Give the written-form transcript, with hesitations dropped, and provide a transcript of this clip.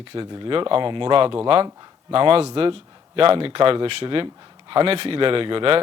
Zikrediliyor ama murad olan namazdır. Yani kardeşlerim, Hanefilere göre.